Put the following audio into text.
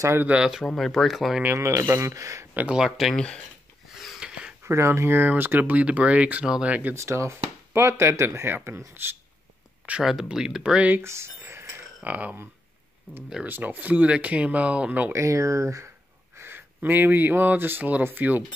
Decided to throw my brake line in that I've been neglecting. For down here, I was going to bleed the brakes and all that good stuff. But that didn't happen. Just tried to bleed the brakes. There was no fluid that came out, no air. Maybe, well, just a little fuel.